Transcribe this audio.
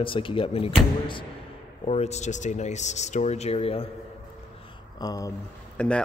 It's like you got mini coolers, or it's just a nice storage area. And that